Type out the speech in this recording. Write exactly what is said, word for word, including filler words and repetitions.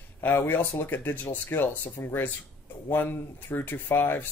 Uh, we also look at digital skills. So from grades one through to five,